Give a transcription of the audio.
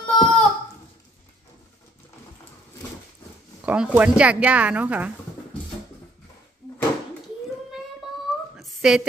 ของขวัญจากย่าเนาะค่ะ Thank you, Mama. Say.